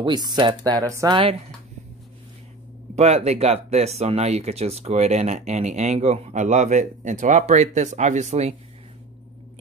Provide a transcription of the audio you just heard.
We set that aside. But they got this, so now you could just screw it in at any angle. I love it. And to operate this, obviously,